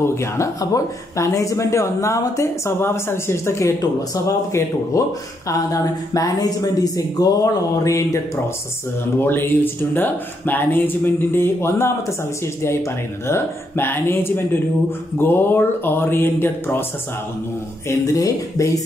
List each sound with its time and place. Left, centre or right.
0.0 s speech: left
5.5 s speech: left
9.2 s speech: left
13.3 s speech: left
17.8 s speech: left